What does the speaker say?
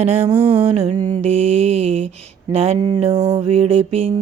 నుండి నన్ను.